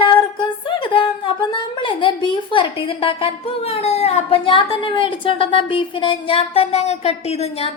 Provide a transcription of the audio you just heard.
എല്ലാവർക്കും സ്വാഗതം. അപ്പൊ നമ്മൾ ഇന്ന് ബീഫ് വരട്ടിയത് ഉണ്ടാക്കാൻ പോവാണ്. അപ്പൊ ഞാൻ തന്നെ മേടിച്ചോണ്ടെന്ന ബീഫിനെ ഞാൻ തന്നെ അങ്ങ് കട്ട് ചെയ്ത് ഞാൻ